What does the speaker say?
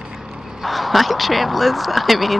Hi travellers. I mean.